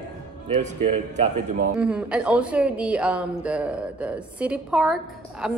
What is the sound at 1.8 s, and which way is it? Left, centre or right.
A woman's voice, centre.